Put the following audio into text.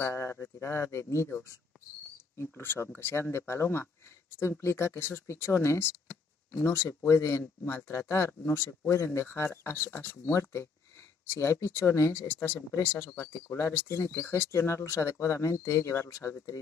Para la retirada de nidos, incluso aunque sean de paloma. Esto implica que esos pichones no se pueden maltratar, no se pueden dejar a su muerte. Si hay pichones, estas empresas o particulares tienen que gestionarlos adecuadamente, llevarlos al veterinario.